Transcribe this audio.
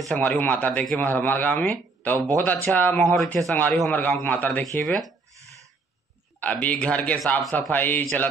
संगवारी हो माता देखे में हमर गांव में, तो बहुत अच्छा माहौल रहिथे संगवारी हो हमर गांव के माता देखे में। अभी घर के साफ सफाई चलत।